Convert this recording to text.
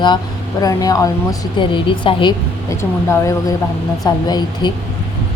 प्रणय almost इथे रेडीच आहे. त्याचे मुंडावळे वगैरे बांधणं चालू आहे इथे.